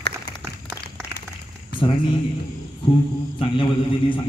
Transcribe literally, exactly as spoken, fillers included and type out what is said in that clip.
सरांनी खूप चांगल्या पद्धतीने सांगितलं.